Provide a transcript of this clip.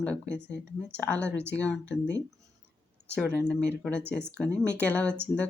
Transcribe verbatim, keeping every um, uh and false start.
వేసేయటమే. చాలా రుచిగా ఉంటుంది. చూడండి, మీరు కూడా చేసుకొని మీకు ఎలా వచ్చిందో.